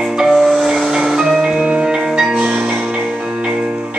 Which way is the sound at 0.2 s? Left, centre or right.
Centre.